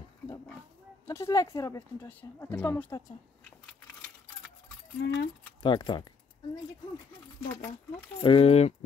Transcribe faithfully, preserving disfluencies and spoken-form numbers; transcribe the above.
Dobra. Znaczy lekcję robię w tym czasie, a ty No. pomóż tacie. No nie? Tak, tak. On będzie konkretny. Dobra, no to... Yy,